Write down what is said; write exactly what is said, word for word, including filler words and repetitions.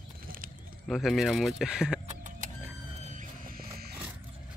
No se mira mucho.